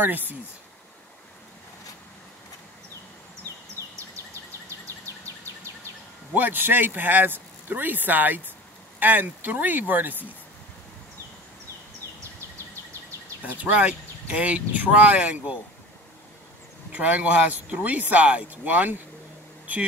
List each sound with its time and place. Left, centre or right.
0.0 s speech: right
4.6 s a sound: right
6.3 s speech: right
13.6 s speech: right
16.9 s speech: right